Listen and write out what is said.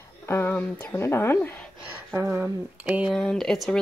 Turn it on. And it's a really